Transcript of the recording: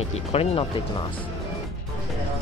駅、これに乗っていきます。